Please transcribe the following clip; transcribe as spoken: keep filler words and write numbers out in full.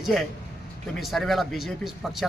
जे तुम्ही सर्वेला B J P पक्षाला.